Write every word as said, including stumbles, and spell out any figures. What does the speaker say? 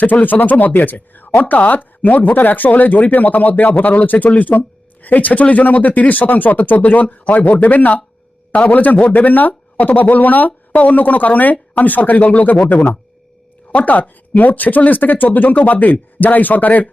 ছেচল্লিশ শতাংশ মত দিয়েছে। অর্থাৎ মোট ভোটার একশো হলে জরিপে মতামত দেওয়া ভোটার হলো ছেচল্লিশ জন। এই ছেচল্লিশ জনের মধ্যে তিরিশ শতাংশ অর্থাৎ চোদ্দ জন হয় ভোট দেবেন না, তারা বলেছেন ভোট দেবেন না অথবা বলবো না বা অন্য কোনো কারণে আমি সরকারি দলগুলোকে ভোট দেবো না। অর্থাৎ মোট ছেচল্লিশ থেকে চোদ্দ জনকেও বাদ দিন যারা এই সরকারের।